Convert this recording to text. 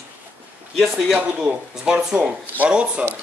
Если я буду с борцом бороться,